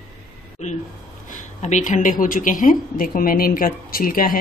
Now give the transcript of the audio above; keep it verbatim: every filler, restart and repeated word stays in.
अभी ठंडे हो चुके हैं। देखो मैंने इनका छिलका है।